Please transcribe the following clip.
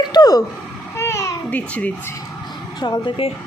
একটু দিচ্ছি দিচ্ছি। সকাল থেকে।